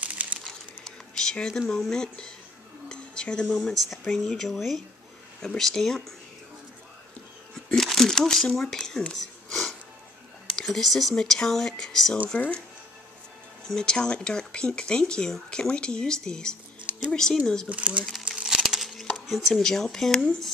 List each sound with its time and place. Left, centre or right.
0.0 s crumpling: right
0.5 s a sound: centre
1.7 s speech: centre
2.9 s a sound: centre
4.1 s speech: centre
7.5 s a sound: centre
10.5 s speech: centre
13.7 s speech: centre
17.6 s speech: right
18.4 s crumpling: centre
19.1 s speech: centre